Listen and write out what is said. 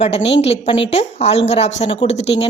பட்டனையும் கிளிக் பண்ணிவிட்டு ஆளுங்கிற ஆப்ஷனை கொடுத்துட்டீங்க.